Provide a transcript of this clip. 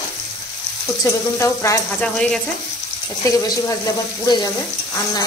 উচ্ছে বেগুনটাও প্রায় ভাজা হয়ে গেছে, এর থেকে বেশি ভাজলে আবার পুড়ে যাবে, আর না।